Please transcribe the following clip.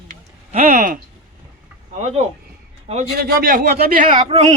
હા, હવે જો, હવે જેને જો બેહવું તો બે, આપણે હું.